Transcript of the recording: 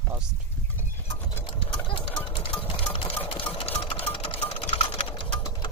First.